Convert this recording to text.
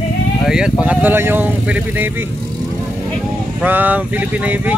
Ayan, pangatlo lang yung Philippine Navy. From Philippine Navy.